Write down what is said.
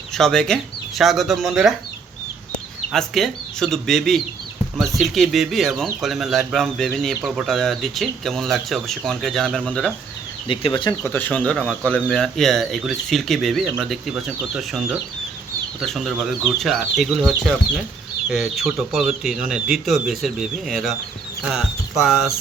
সবাইকে স্বাগতম বন্ধুরা। আজকে শুধু বেবি, আমার সিল্কি বেবি এবং কলমের light brown baby নিয়ে পর্বটা দিচ্ছি। কেমন লাগছে অবশ্যই কমেন্ট করে জানাবেন বন্ধুরা। দেখতে পাচ্ছেন কত সুন্দর আমার কলম্বিয়া এগুলি সিল্কি বেবি, আমরা দেখতে পাচ্ছেন কত সুন্দর, কত সুন্দরভাবে ঘুরছে। আর এগুলো হচ্ছে আপনার ছোট পরবর্তী মানে দ্বিতীয় বেসের বেবি। এরা 5।